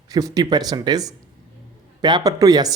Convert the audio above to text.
50%, paper 2 SA.